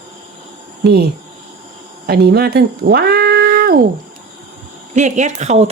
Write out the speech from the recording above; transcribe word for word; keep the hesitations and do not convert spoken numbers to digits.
นี่ อันนี้มาทั้งว้าว เรียกแอดเขา